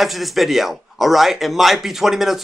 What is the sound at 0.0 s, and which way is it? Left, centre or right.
A man's voice, centre.